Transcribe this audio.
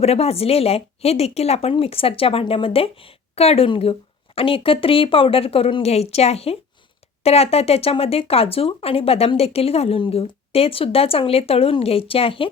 खोबरं भाजलेलं आहे, हे देखील आपण मिक्सरच्या भांड्यामध्ये काढून घेऊ आणि एकत्रही पावडर करून घ्यायचे आहे. तर आता त्याच्यामध्ये काजू आणि बदाम देखील घालून घेऊ, ते सुद्धा चांगले तळून घ्यायचे आहे.